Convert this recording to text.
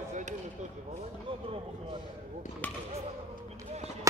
За один и тот же волан. Ну, грубо говоря. В общем-то.